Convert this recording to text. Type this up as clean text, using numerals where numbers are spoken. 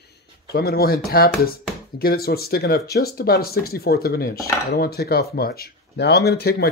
So I'm going to go ahead and tap this and get it so it's sticking up just about a 64th of an inch. I don't want to take off much. Now I'm going to take my